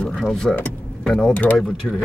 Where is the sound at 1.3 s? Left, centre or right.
Left.